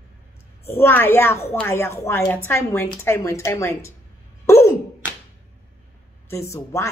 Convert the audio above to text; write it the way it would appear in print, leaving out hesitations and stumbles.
Gwaya, gwaya, gwaya. Time went, time went, time went. Boom! There's a